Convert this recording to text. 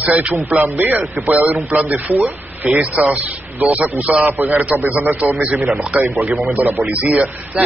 Se ha hecho un plan B, que puede haber un plan de fuga, que estas dos acusadas pueden haber estado pensando estos 2 meses, mira, nos cae en cualquier momento la policía.